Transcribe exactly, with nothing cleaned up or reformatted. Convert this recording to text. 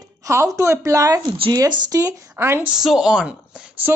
how to apply G S T and so on. So